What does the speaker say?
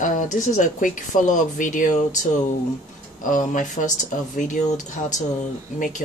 This is a quick follow-up video to my first video, how to make your